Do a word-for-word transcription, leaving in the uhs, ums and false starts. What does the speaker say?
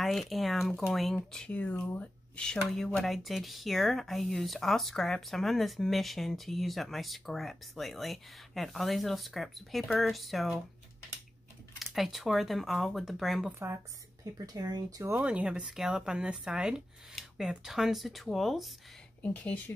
I am going to show you what I did here. I used all scraps. I'm on this mission to use up my scraps lately. I had all these little scraps of paper, so I tore them all with the BrambleFox paper tearing tool, and you have a scallop on this side. We have tons of tools in case you